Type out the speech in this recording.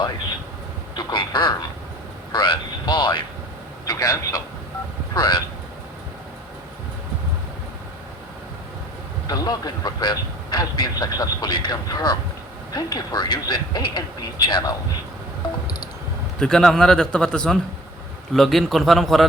Device. To confirm, press 5. To cancel, press. The login request has been successfully confirmed. Thank you for using ANP channels. তো এখানে আপনারা দেখতে পারতেছেন, log in confirm করার।